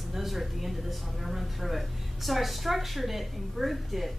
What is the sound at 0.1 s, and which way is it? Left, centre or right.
Speech, centre.